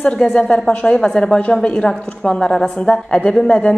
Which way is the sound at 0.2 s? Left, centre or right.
Centre.